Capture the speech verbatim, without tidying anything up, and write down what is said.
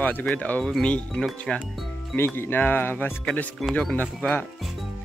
Ajuge dao mi nok chinga mi gi na bas kades kungjo kena kuba.